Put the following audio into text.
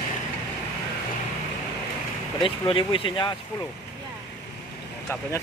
Jadi 10.000 isinya 10. Iya. Satunya.